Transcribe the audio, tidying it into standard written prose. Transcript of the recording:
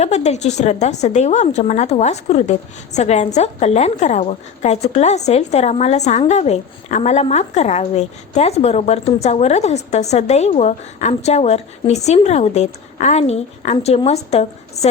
तुमच्याबद्दलची श्रद्धा सदैव आमच्या मनात वास करू देत. सगळ्यांचं कल्याण करावं. काय चुकलं असेल तर आम्हाला सांगावे, आम्हाला माफ करावे. त्याचबरोबर तुमचा वरद हस्त सदैव आमच्यावर निस्सीम राहू देत आणि आमचे मस्तक.